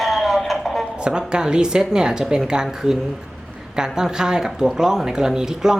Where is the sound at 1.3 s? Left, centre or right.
Centre.